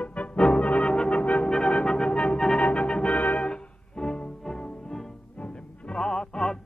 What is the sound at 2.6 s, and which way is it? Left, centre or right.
Organ, left.